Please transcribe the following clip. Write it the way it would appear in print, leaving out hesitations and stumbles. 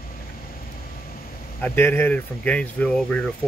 I deadheaded from Gainesville over here to